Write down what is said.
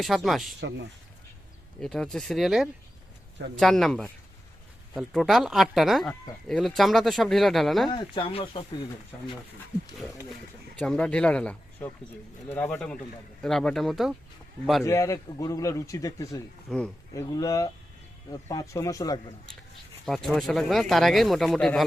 7 মাস। 7 মাস। এটা হচ্ছে সিরিয়ালের 4 নাম্বার। তাহলে টোটাল 8টা না? 8টা। এগুলো চামড়া তো সব ঢিলা ঢালা না? হ্যাঁ, চামড়া সব কিছু দেবে, চামড়া সব। চামড়া ঢিলা ঢালা। সব কিছু এগুলো রাবারটার মতন বাড়বে। রাবারটার মতো বাড়বে। যে আরে গরুগুলা রুচি দেখতেছে, এগুলা 5-6 মাসও লাগবে না। 5-6 মাস লাগবে না, তার আগেই মোটামুটি ভালো।